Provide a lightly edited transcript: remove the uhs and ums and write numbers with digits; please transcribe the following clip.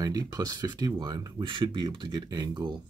90 plus 51, we should be able to get angle